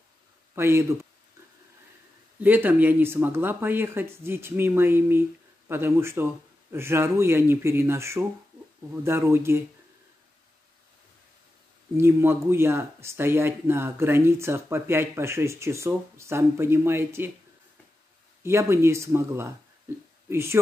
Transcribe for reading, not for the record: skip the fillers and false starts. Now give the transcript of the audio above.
Поеду. Летом я не смогла поехать с детьми моими, потому что жару я не переношу в дороге. Не могу я стоять на границах по 5, по 6 часов, сами понимаете. Я бы не смогла. Ещё.